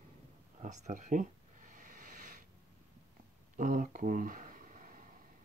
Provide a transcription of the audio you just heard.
Asta ar fi. Acum.